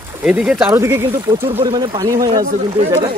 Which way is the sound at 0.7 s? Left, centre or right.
Right.